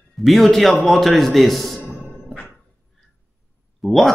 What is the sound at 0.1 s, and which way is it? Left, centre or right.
A man's voice, centre.